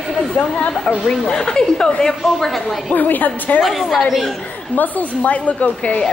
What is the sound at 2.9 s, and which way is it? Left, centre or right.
Speech, left.